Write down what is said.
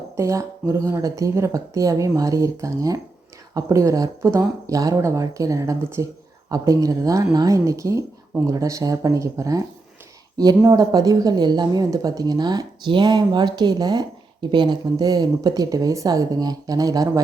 பக்தையாக, முருகனோட தீவிர பக்தியாகவே மாறியிருக்காங்க. அப்படி ஒரு அற்புதம் யாரோட வாழ்க்கையில் நடந்துச்சு அப்படிங்கிறது தான் நான் இன்றைக்கி உங்களோட ஷேர் பண்ணிக்க போகிறேன். என்னோடய பதிவுகள் எல்லாமே வந்து பார்த்திங்கன்னா, என் வாழ்க்கையில் இப்போ எனக்கு வந்து 38 வயசு ஆகுதுங்க. ஏன்னா எல்லோரும்.